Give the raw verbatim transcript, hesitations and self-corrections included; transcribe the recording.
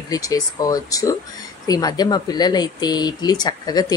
ఇడ్లీ చేసుకోవచ్చు. ఈ మధ్య మా పిల్లలైతే ఇడ్లీ చక్కగా.